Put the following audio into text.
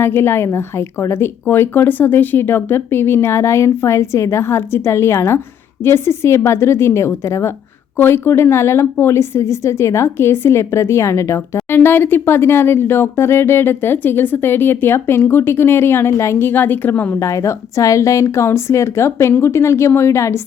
ആകില്ല എന്ന് ഹൈക്കോടതി. കോഴിക്കോട് സ്വദേശി doctor PV Narayan file ചെയ്ത ഹർജി തള്ളിയാണ് ജസ്റ്റിസ് എ ബദറുദ്ദീന്റെ ഉത്തരവ്. കോഴിക്കോട് നല്ലളം പോലീസ് രജിസ്റ്റർ ചെയ്ത കേസിലെ പ്രതിയാണ് ഡോക്ടർ. 2016-ൽ ഡോക്ടറുടെ അടുത്ത് ചികിത്സ തേടിയെത്തിയ പെൺകുട്ടിക്കു നേരെയാണ് ലൈംഗികാതിക്രമമുണ്ടായത്. ചൈൽഡ് ലൈൻ കൗൺസിലർക്ക് പെൺകുട്ടി നൽകിയ മൊഴിയുടെ.